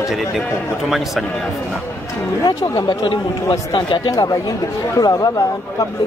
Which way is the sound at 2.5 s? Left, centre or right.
Left.